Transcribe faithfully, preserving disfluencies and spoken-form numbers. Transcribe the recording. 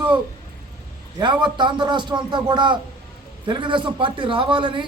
యావత్ ఆంధ్ర రాష్ట్రం అంతా కూడా తెలుగుదేశం పార్టీ రావాలని.